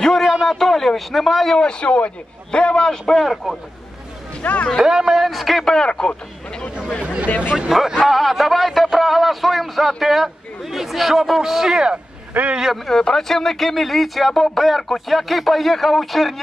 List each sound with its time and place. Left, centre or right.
0.0 s a sound: centre
0.5 s a man's voice: centre
1.7 s a man's voice: left
4.4 s speech: left
4.7 s speech: centre
5.7 s a man's voice: centre
7.0 s speech: right
7.2 s speech: left
7.5 s speech: centre
8.1 s speech: centre
12.4 s speech: right
12.8 s speech: centre